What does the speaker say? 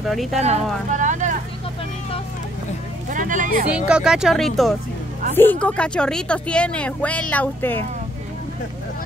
Ahorita no. ¿Para dónde? Cinco perritos. Cinco cachorritos. Cinco cachorritos tiene, juela usted.